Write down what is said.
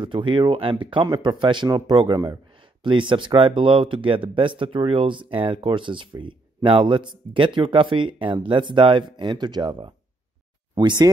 To hero and become a professional programmer. Please subscribe below to get the best tutorials and courses free. Now let's get your coffee and let's dive into Java. We see